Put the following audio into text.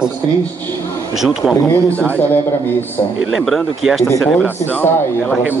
Junto com a comunidade. E lembrando que esta celebração, ela